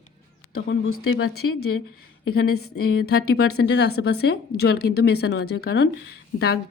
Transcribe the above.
তখন বুঝতেই পারছি যে এখানে 30%-এর আশেপাশে জল কিন্তু মেশানো আছে, কারণ দাগ।